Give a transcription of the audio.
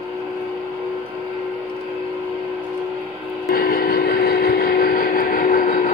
(no speech)